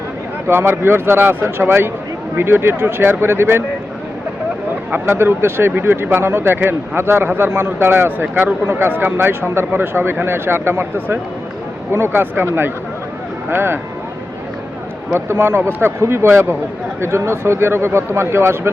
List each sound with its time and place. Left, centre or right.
0.4 s speech: right
4.9 s speech: right
5.1 s speech: right
15.1 s speech: right